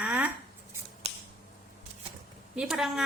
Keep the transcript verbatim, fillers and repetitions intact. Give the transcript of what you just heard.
มีพลังงาน